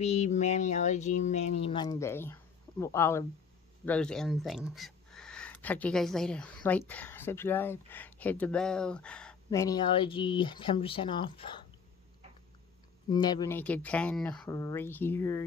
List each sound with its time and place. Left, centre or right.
0.0 s speech: centre
13.1 s speech: centre